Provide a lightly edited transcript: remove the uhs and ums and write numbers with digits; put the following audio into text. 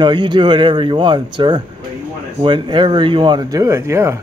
No, you do whatever you want, sir. Well, you want to Whenever you want to do it, yeah.